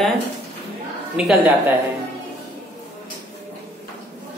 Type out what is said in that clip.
है, निकल जाता है।